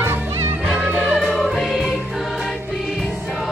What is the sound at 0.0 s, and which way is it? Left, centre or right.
Music, right.